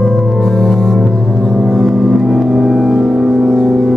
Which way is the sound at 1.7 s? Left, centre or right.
Centre.